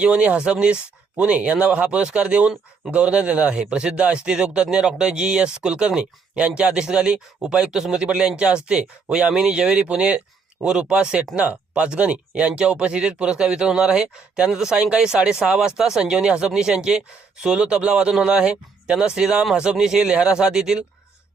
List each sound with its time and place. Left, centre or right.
0.0 s a man's voice: right